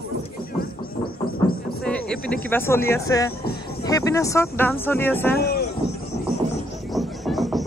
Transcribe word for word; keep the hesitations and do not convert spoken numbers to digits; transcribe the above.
এইপিনে কিবা চলি আছে, সেইপিনে চব ডান্স চলি আছে।